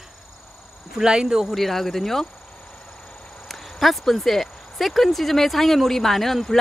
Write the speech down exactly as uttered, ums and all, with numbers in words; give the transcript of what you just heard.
블라인드 홀이라 하거든요. 다섯 번째, 세컨 지점에 장애물이 많은.